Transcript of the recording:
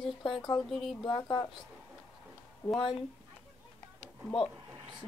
Just playing Call of Duty Black Ops 1.